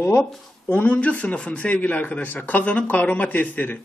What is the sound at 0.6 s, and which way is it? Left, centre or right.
A man's voice, left.